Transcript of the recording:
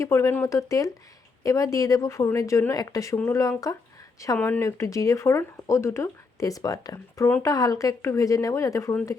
পরিমাণ মতো তেল। এবার দিয়ে দেবো ফোড়নের জন্য একটা শুকনো লঙ্কা, সামান্য একটু জিরে ফোড়ন ও দুটো তেজপাতা। ফোড়নটা হালকা একটু ভেজে নেব যাতে ফোড়ন থেকে।